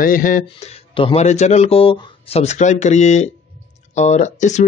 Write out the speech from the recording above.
नए हैं तो हमारे चैनल को सब्सक्राइब करिए और इस।